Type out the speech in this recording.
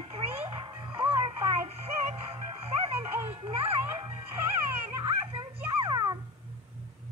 3, 4, 5, 6, 7, 8, 9, 10. Awesome job!